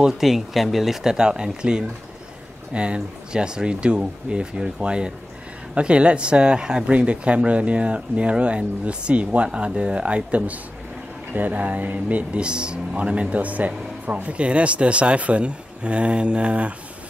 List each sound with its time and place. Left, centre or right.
0.2 s speech: centre
1.1 s speech: centre; by 12.3 s right
12.4 s speech: centre